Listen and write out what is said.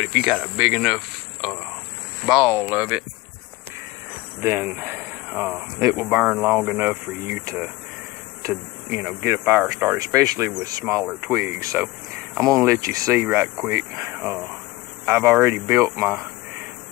If you got a big enough ball of it, then it will burn long enough for you to get a fire started, especially with smaller twigs. So I'm gonna let you see right quick. I've already built my